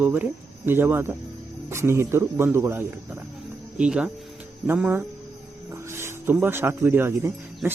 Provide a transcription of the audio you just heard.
ನಿಜವಾದ ಸ್ನೇಹಿತರು, ಬಂಧುಗಳಾಗಿರುತ್ತಾರೆ. ಈಗ ನಮ್ಮ ತುಂಬ ಶಾರ್ಟ್ ವಿಡಿಯೋ ಆಗಿದೆ. ನೆಕ್ಸ್ಟ್.